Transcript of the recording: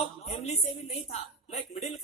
Family से भी नहीं था, मैं एक मिडिल।